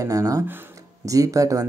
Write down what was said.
என்னென்னா ஜிபேட் வந்து.